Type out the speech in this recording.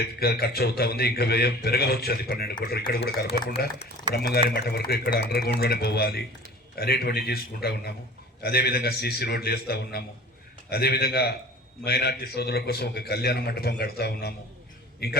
ఖర్చు అవుతా ఉంది, ఇంకా వ్యయం పెరగవచ్చు. అది 12 కోట్లు ఇక్కడ కూడా కలపకుండా బ్రహ్మంగారి మఠం వరకు ఇక్కడ అండర్ గ్రౌండ్లోనే పోవాలి అనేటువంటి తీసుకుంటా ఉన్నాము. అదేవిధంగా సీసీ రోడ్లు వేస్తూ ఉన్నాము. అదేవిధంగా మైనార్టీ సోదరుల కోసం ఒక కళ్యాణ మండపం కడతా ఉన్నాము. ఇంకా.